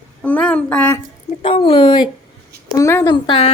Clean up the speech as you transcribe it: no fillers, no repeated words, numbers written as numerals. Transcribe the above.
ทำหน้าทำตาไม่ต้องเลย ทำหน้าทำตา